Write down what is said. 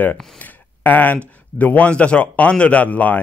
And the ones that are under that line.